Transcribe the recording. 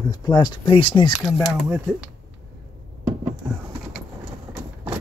This plastic piece needs to come down with it.